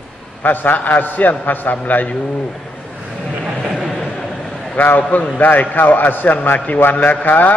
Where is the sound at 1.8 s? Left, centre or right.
Left.